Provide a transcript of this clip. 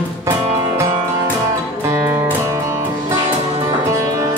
(no speech)